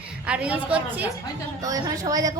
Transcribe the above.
আর reels করছি। তো এখানে সবাই দেখো।